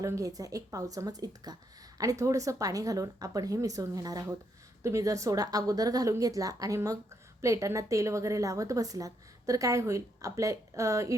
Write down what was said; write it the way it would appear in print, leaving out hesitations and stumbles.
घालून घ्यायचा आहे, एक पाव चमच इतका, आणि थोडंसं पाणी घालून आपण हे मिसळून घेणार आहोत. तुम्ही जर सोडा अगोदर घालून घेतला आणि मग प्लेटांना तेल वगैरे लावत बसलात तर काय होईल, आपल्या.